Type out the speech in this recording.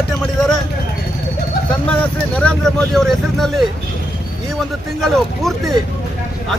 ಮಾಡಿದ್ದಾರೆ. ಸನ್ಮಾನ್ಯ ಶ್ರೀ ನರೇಂದ್ರ ಮೋದಿ ಅವರ ಹೆಸರಿನಲ್ಲಿ ಈ ಒಂದು ತಿಂಗಳು ಪೂರ್ತಿ.